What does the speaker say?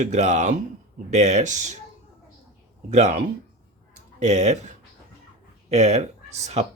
গ্রাম dash গ্রাম এর।